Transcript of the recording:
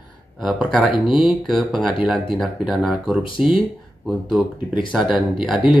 Perkara ini ke Pengadilan Tindak Pidana Korupsi untuk diperiksa dan diadili.